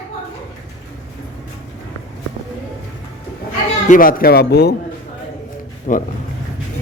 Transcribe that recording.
কি ভাত খাবে বাবু? তোমার?